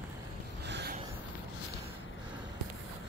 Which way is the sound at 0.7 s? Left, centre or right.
Right.